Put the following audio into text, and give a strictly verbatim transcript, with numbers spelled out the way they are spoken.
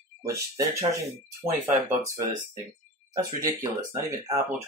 Which they're charging twenty-five bucks for this thing. That's ridiculous. Not even Apple.